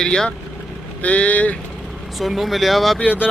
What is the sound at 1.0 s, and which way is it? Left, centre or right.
Speech, left.